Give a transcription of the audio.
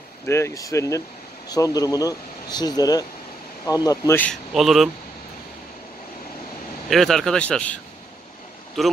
Ve Yusufeli'nin son durumunu sizlere anlatmış olurum. Evet arkadaşlar. Durum